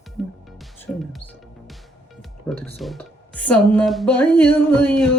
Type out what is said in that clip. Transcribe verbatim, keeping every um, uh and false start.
Hı, sürmüyor musun? Böyle güzel oldu. Sana bayılıyorum.